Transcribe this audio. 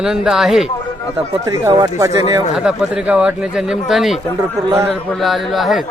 आनंद आहे. आता पत्रिका वाटपाच्या नियम. आता पत्रिका वाटण्याच्या निमित्ताने पंढरपूरला आलेलो आहे.